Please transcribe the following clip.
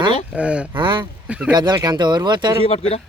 ఈ గద్దలకి అంత ఎవరు పోతారు?